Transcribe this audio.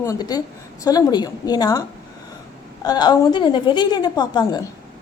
வந்துட்டு சொல்ல முடியும். ஏன்னா அவங்க வந்து இந்த வெளியிலேருந்து பார்ப்பாங்க.